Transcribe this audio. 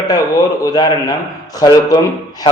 ஓர் உதாரணம் ஹல்கும்.